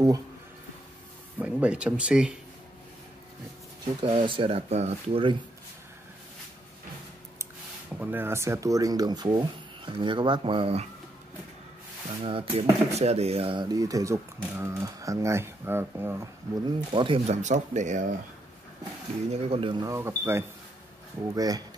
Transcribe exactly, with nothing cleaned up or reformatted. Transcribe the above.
Bánh bảy trăm C. Chiếc uh, xe đạp uh, touring, con uh, xe touring đường phố. Như các bác mà đang uh, kiếm một chiếc xe để uh, đi thể dục uh, hàng ngày và uh, muốn có thêm giảm sóc để uh, đi những cái con đường nó gập ghềnh, ok.